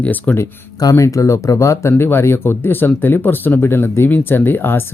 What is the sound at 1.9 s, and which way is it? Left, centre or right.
Speech, left.